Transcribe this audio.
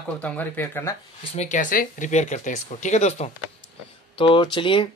आपको बताऊंगा रिपेयर करना, इसमें कैसे रिपेयर करते हैं इसको। ठीक है दोस्तों, तो चलिए।